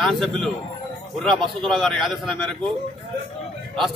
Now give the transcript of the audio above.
శాసనసభ్యులు బుర్రా మసూదరావు గారి ఆదేశాల మేరకు రాష్ట్ర